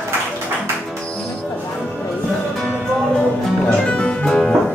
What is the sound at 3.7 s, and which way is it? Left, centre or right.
Music, left.